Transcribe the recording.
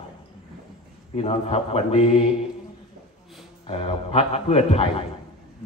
พี่น้องครับวันนี้ พรรคเพื่อไทย